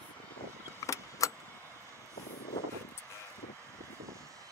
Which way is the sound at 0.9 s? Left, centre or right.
Left.